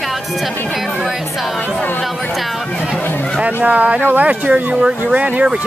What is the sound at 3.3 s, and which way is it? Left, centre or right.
Speech, right.